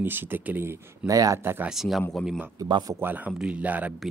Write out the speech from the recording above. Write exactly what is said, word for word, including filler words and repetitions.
Ni si tɛ kelen ye. N'a y'a ta k'a singa mɔgɔ min ma, i b'a fɔ ko alihamudulila rabi.